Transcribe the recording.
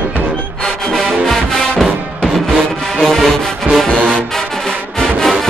(no speech)